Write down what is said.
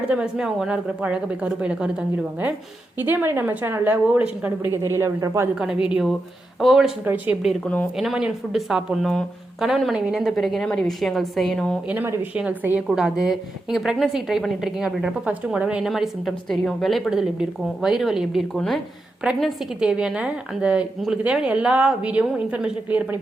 அடுத்த மாதமே அவங்க ஒன்றா இருக்கிறப்ப அழகாக போய் கருப்பையில் கரு தங்கிடுவாங்க. இதே மாதிரி நம்ம சேனலில் ஓவுலேஷன் கண்டுபிடிக்க தெரியல அப்படின்றப்போ அதுக்கான வீடியோ, ஓவுலேஷன் கழிச்சு எப்படி இருக்கணும், என்ன மாதிரியான ஃபுட்டு சாப்பிட்ணும், கணவன் மனைவி இணைந்த பிறகு என்ன மாதிரி விஷயங்கள் செய்யணும், என்ன மாதிரி விஷயங்கள் செய்யக்கூடாது, நீங்கள் ப்ரெக்னன்சி ட்ரை பண்ணிட்டு இருக்கீங்க அப்படின்றப்ப ஃபஸ்ட்டு உங்கள் உடம்புல என்ன மாதிரி சிம்டம்ஸ் தெரியும், வெள்ளைப்படுதல் எப்படி இருக்கும், வயிறு வலி எப்படி இருக்கும்னு ப்ரெக்னன்சிக்கு தேவையான அந்த உங்களுக்கு தேவையான எல்லா வீடியோவும் இன்ஃபர்மேஷன் கிளியர் பண்ணி.